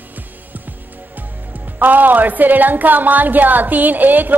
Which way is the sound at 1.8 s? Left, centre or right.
Right.